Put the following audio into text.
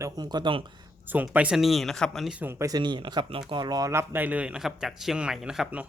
แล้วผมก็ต้องส่งไปรษณีย์นะครับ อันนี้ส่งไปรษณีย์นะครับเนาะก็รอรับได้เลยนะครับ จากเชียงใหม่นะครับเนาะ